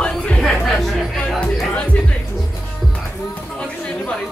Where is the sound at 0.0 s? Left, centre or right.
Centre.